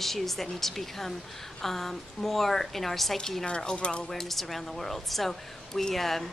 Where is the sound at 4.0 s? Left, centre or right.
Centre.